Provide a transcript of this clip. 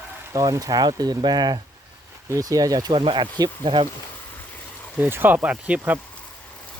ตอนเช้าตื่นมา เอเชียจะชวนมาอัดคลิปนะครับ คือชอบอัดคลิปครับ